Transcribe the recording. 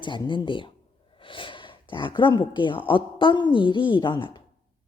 않는데요. 자, 그럼 볼게요. 어떤 일이 일어나도.